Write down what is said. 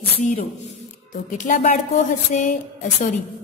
0. તો કેટલા બાળકો હશે? સોરી.